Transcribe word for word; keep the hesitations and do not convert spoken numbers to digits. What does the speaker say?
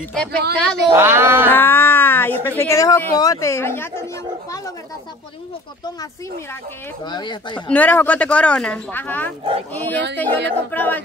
De pescado. Ah, yo pensé que de jocote. Allá tenían un palo, ¿verdad? Sapo de un jocotón así, mira, que es como... ¿No era jocote corona? Ajá. Y este, yo le compraba al